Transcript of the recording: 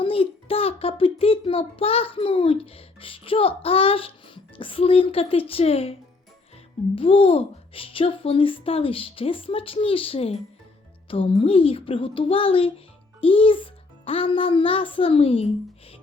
Вони так апетитно пахнуть, що аж слинка тече. Бо щоб вони стали ще смачніше, то ми їх приготували із ананасами.